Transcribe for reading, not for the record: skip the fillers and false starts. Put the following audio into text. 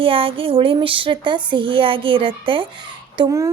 ಹುಳಿ ಮಿಶ್ರಿತ ಸಿಹಿಯಾಗಿ ಇರುತ್ತೆ. ತುಂಬ.